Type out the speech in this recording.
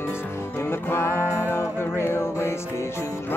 In the quiet of the railway stations.